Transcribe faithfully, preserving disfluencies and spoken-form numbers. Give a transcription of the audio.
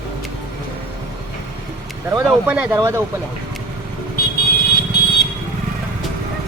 दरवाजा ओपन आहे, दरवाजा ओपन आहे.